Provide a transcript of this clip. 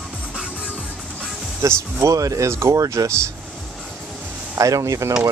This wood is gorgeous. I don't even know what